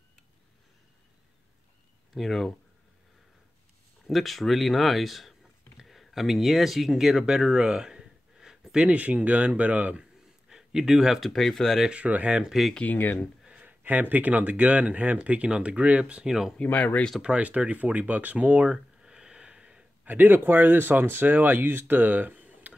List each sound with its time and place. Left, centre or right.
2.1 s speech: centre
4.1 s speech: centre
8.8 s speech: right
10.5 s a sound: centre
11.1 s speech: centre
11.9 s speech: right
12.8 s speech: left
13.5 s speech: right
16.3 s speech: centre
16.6 s speech: left
17.2 s speech: right
18.7 s a sound: centre
20.1 s speech: right